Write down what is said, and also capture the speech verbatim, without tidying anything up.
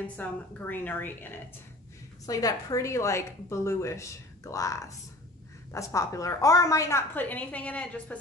Some greenery in it. It's like that pretty like bluish glass. That's popular. Or I might not put anything in it, just put